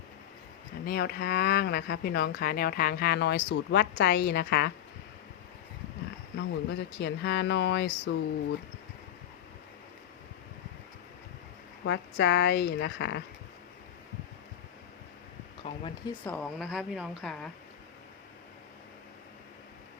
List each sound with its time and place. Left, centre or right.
0.9 s speech: left
6.3 s speech: left
11.9 s speech: left
15.6 s speech: left
16.3 s a woman's voice: centre